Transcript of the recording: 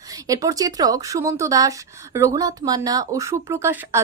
এরপর চিত্রক সুমন্ত দাস, রঘুনাথ মান্না ও সুপ্রকাশ।